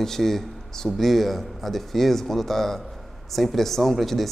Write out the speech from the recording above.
A gente subir a defesa quando está sem pressão, para a gente descer.